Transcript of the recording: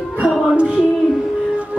মানুষের।